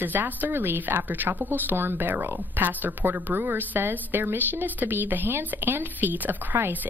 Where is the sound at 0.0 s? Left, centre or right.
Right.